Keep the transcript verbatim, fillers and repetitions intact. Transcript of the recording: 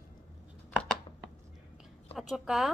At saka,